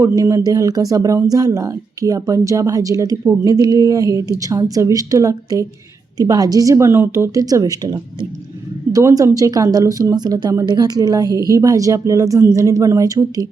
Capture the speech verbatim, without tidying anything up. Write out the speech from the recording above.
फोडणीमध्ये हलकासा ब्राऊन झाला की आपण ज्या भाजीला ती फोडणी दिलेली आहे ती छान चविष्ट लागते. ती भाजी जी बनवतो ते चविष्ट लागते. दोन चमचे कांदा लसूण मसाला त्यामध्ये घातलेला आहे. ही भाजी आपल्याला झणझणीत बनवायची होती.